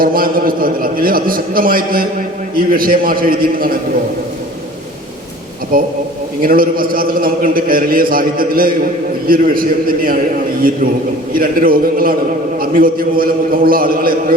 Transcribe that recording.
ഓർമ്മ എന്ന പുസ്തകത്തിൽ അതിൽ അതിശക്തമായിട്ട് ഈ വിഷയം മാഷ് എഴുതിയിട്ടുണ്ടെന്നാണ് എന്റെ ഓർമ്മ. അപ്പോൾ ഇങ്ങനെയുള്ളൊരു പശ്ചാത്തലം നമുക്കുണ്ട്. കേരളീയ സാഹിത്യത്തിലെ വലിയൊരു വിഷയം തന്നെയാണ് ഈ രോഗം. ഈ രണ്ട് രോഗങ്ങളാണ്. അമ്മി കൊത്തിയ പോലെ മുഖമുള്ള ആളുകൾ എത്രയോ.